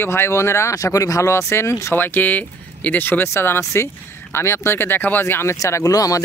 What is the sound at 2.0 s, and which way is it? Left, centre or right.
Speech, left.